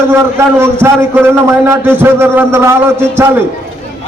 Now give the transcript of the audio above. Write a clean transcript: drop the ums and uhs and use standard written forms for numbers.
నియోజకవర్గాన్ని ఒకసారి ఇక్కడున్న మైనార్టీ సోదరులందరూ ఆలోచించాలి.